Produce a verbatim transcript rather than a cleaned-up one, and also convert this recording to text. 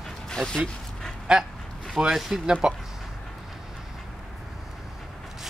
Assis. Ah, pour assis, n'a pas.